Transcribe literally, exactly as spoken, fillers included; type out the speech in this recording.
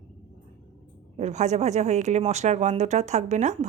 এবার ভাজা ভাজা হয়ে গেলে মশলার গন্ধটাও থাকবে না।